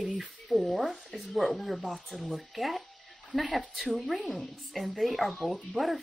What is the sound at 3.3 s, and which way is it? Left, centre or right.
Speech, centre.